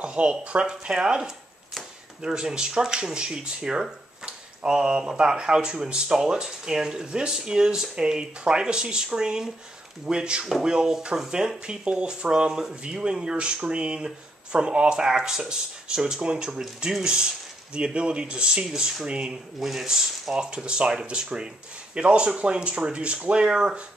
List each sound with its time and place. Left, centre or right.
0.0 s speech: right
19.0 s speech: right
19.6 s speech: centre
20.3 s speech: centre